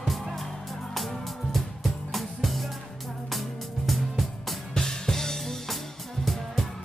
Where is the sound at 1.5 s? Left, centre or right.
Centre.